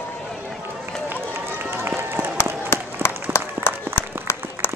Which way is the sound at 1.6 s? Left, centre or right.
Right.